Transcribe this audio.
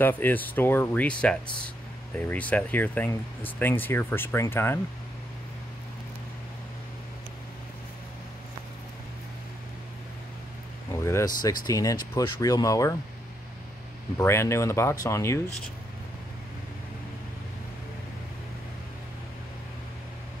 Stuff is store resets. They reset here things here for springtime. Look at this 16-inch push reel mower. Brand new in the box, unused.